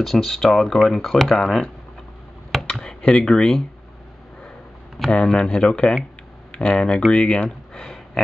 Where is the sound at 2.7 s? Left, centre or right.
Centre.